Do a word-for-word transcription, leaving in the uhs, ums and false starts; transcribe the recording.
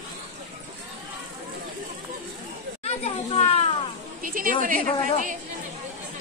କିଛି ନାଇଁ କରେ।